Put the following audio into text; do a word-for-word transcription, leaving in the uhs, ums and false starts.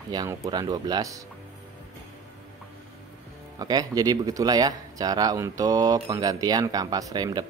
yang ukuran dua belas. Oke, jadi begitulah ya cara untuk penggantian kampas rem depan.